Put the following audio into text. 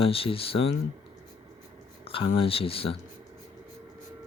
실선, 강한 실선.